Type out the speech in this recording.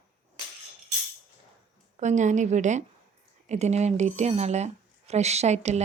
അപ്പോൾ ഞാനിവിടെ ഇതിന് വേണ്ടിയിട്ട് നല്ല ഫ്രഷ് ആയിട്ടുള്ള